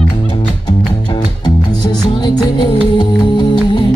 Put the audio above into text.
Ça sent l'été.